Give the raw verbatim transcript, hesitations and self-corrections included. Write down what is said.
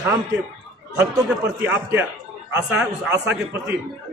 धाम के भक्तों के प्रति आपके आशा है, उस आशा के प्रति।